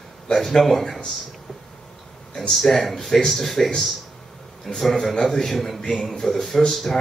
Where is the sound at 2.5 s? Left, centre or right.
Centre.